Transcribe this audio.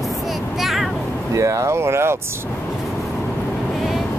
Sit down. Yeah, what else?